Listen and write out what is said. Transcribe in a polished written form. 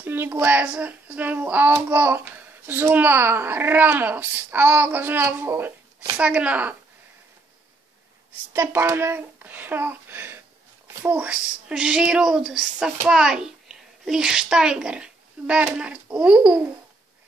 Niguez, znowu Aogo, Zuma, Ramos, Aogo znowu, Sagna, Stepanek, o, Fuchs, Giroud, Safari, Lichtsteiner, Bernard, uuu.